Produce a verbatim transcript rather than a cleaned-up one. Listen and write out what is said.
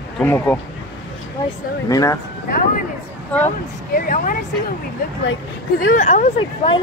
Kumoko. My stomach. Nina? That one is that one's scary. I want to see what we look like because it was, I was like flying.